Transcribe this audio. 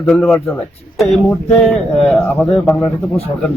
ধন্যবাদ জানাচ্ছি। এই মুহূর্তে আমাদের বাংলাদেশে কোনো সরকার।